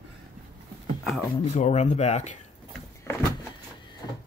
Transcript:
Let me go around the back.